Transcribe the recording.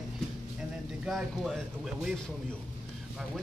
And then the guy go away from you. Right? When